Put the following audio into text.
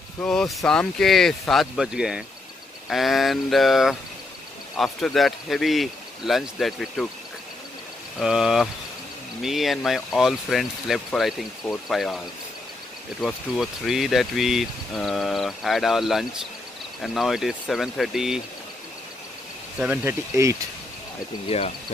So शाम के 7 बज गए हैं and after that heavy lunch that we took, me and my all friends slept for I think 4-5 hours. It was 2 or 3 that we had our lunch, and now it is 7:30, 7:38 I think, yeah.